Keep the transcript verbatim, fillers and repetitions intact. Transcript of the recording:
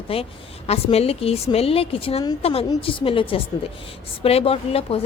ఆ స్మెల్కి, ఈ స్మెల్లే కిచెన్ అంతా మంచి స్మెల్ వచ్చేస్తుంది. స్ప్రే బాటిల్లో పోసే.